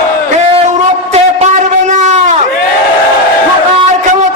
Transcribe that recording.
কেউ রুখতে পারবে না। রোকার ক্ষমতা।